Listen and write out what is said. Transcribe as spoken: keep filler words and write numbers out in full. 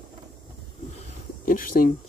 Interesting.